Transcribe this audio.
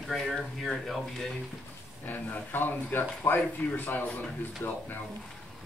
Grader here at LBA, and Colin's got quite a few recitals under his belt now.